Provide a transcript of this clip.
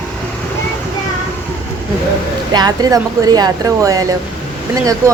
രാത്രി നമുക്കൊരു യാത്ര പോയാലോ? അപ്പം നിങ്ങൾക്ക്.